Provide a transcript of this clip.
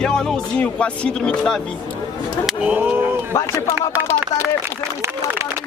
É o anãozinho com a síndrome de Davi. Bate palma pra batalha aí pros MC da família.